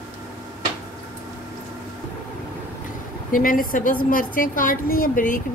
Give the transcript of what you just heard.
ये मैंने सब्ज़ मिर्चें काट ली हैं बारीक।